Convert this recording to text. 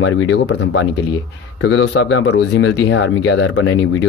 हमारी वीडियो को प्रथम पाने के लिए, क्योंकि दोस्तों आपको यहाँ पर रोज़ ही मिलती है आर्मी के आधार पर नई नई वीडियो।